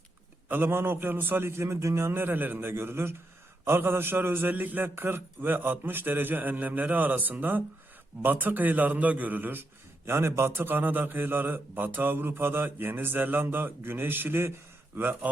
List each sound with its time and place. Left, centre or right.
0.4 s mantra: right
1.6 s speech: right
2.2 s mantra: right
3.7 s a man's voice: right
10.1 s a man's voice: right
10.6 s mantra: right